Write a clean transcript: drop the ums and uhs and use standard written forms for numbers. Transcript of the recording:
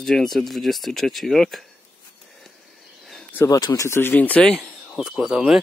1923 rok. Zobaczmy, czy coś więcej. Odkładamy.